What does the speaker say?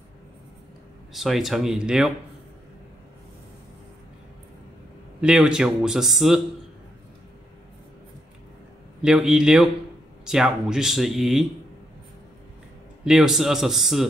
所以乘以6，6 9 54，616加5就11，6 4 24。